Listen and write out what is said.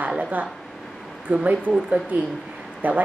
แล้วก็ คือไม่พูดก็จริงแต่ว่า